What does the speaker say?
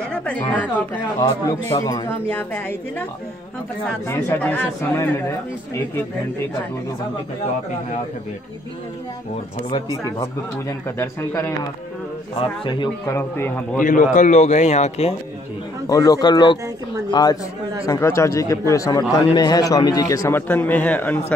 आप लोग सब आए, हम यहाँ पे आए थे ना, हम प्रसाद जैसा जैसा समय मिले, एक एक घंटे का, दो दो घंटे का, तो आप यहाँ आके बैठे और भगवती के भव्य पूजन का दर्शन करें। आप सहयोग करो तो यहाँ बहुत ये लोकल लोग हैं यहाँ के, और लोकल लोग आज शंकराचार्य जी के पूरे समर्थन में है, स्वामी जी के समर्थन में है।